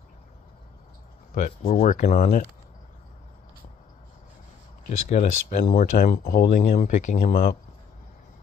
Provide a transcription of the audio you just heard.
But we're working on it. Just got to spend more time holding him, picking him up.